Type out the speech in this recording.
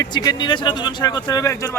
Chicken নিলে সেটা দুজন শেয়ার করতে পারবে, একজন।